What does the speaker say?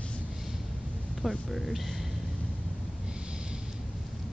Poor bird.